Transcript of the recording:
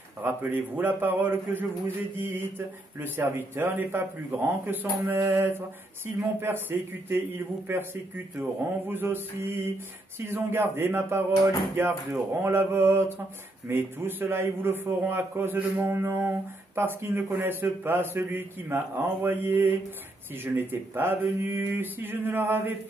Rappelez-vous la parole que je vous ai dite, le serviteur n'est pas plus grand que son maître. S'ils m'ont persécuté, ils vous persécuteront vous aussi. S'ils ont gardé ma parole, ils garderont la vôtre. Mais tout cela, ils vous le feront à cause de mon nom, parce qu'ils ne connaissent pas celui qui m'a envoyé. Si je n'étais pas venu, si je ne leur avais